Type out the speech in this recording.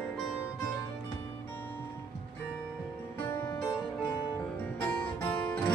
(no speech)